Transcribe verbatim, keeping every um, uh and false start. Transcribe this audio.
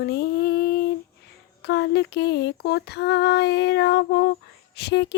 কালকে কোথায় রব সে কি।